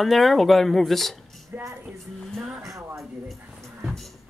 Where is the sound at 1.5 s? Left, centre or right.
Right.